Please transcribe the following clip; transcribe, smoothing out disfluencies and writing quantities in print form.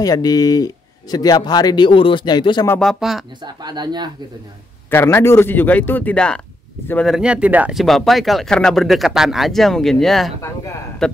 Ya di setiap hari diurusnya itu sama Bapak. Ya, apa adanya gitu nya. Karena diurusnya juga itu tidak, sebenarnya tidak si Bapak karena berdekatan aja mungkin ya. Tetangga.